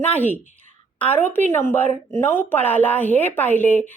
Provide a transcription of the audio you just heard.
नाही. आरोपी नंबर 9 पळाला हे पाहिले.